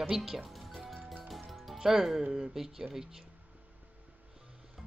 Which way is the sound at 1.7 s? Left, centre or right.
Centre.